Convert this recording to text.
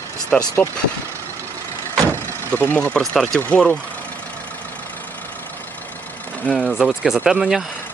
Старт-стоп. Допомога при старті вгору. Заводське затемнення.